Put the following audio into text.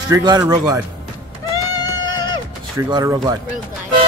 Street Glide or Road Glide? Street Glide or Road Glide? Road Glide.